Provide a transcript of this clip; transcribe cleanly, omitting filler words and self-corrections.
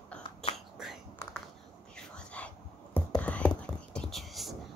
Okay, good. Before that, I want you to choose.